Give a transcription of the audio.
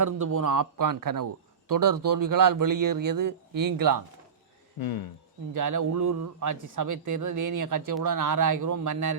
தகர்ந்து போன ஆப்கான் கனவு, தொடர் தோல்விகளால் வெளியேறியது இங்கிலாந்து. இஞ்சால உள்ளூர் ஆட்சி சபை தேர்தல் ஏனைய கட்சிகளுடன் ஆராய்கிறோம். மன்னார்.